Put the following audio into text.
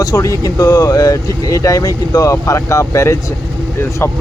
বছরই কিন্তু ঠিক এই টাইমেই কিন্তু ফারাক্কা ব্যারেজ সব।